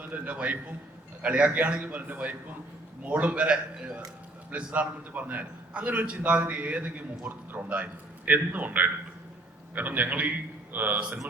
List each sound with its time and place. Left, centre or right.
0.0 s a man's voice: right